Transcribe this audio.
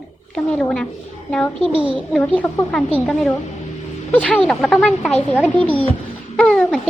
ก็ไม่รู้นะ แล้วพี่บีหรือว่าพี่เขาพูดความจริงก็ไม่รู้ ไม่ใช่หรอกเราต้องมั่นใจสิว่าเป็นพี่บี เออเหมือน